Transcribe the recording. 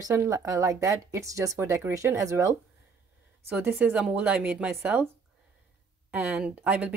Like that. It's just for decoration as well. So this is a mold I made myself, and I will be